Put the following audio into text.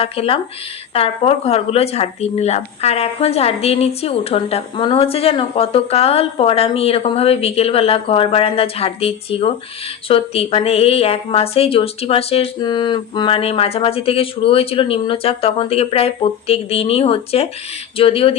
খেলাম, তারপর ঘরগুলো ঝাড় দিয়ে নিলাম। আর এখন ঝাড় দিয়ে নিচ্ছি উঠোনটা। মনে হচ্ছে যেন কতকাল পর আমি এরকমভাবে বিকেলবেলা ঘর বারান্দা ঝাড় দিচ্ছি গো। সত্যি মানে এই এক মাসেই জ্যৈষ্ঠী মাসের মানে মাঝামাঝি থেকে শুরু হয়েছিল নিম্নচাপ, তখন থেকে প্রায় প্রত্যেক দিনই হচ্ছে। যদিও।